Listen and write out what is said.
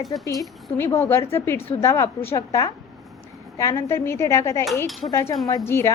पीठ, तुम्ही भगरचं पीठसुद्धा वापरू शकता. त्यानंतर मी इथे टाकत आहे 1 छोटा चम्मच जिरा.